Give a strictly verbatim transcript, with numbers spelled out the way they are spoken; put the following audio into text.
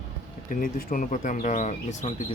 একটি নির্দিষ্ট অনুপাতে আমরা মিশ্রণটি।